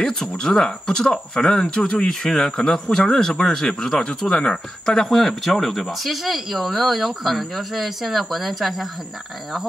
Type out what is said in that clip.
组织的？不知道，反正就一群人，可能互相认识不认识也不知道，就坐在那儿，大家互相也不交流，对吧？其实有没有一种可能，就是现在国内赚钱很难，然后。